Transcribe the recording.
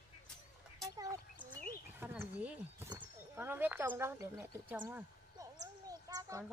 Con làm gì? Con không biết trồng đâu, để mẹ tự trồng thôi. Con.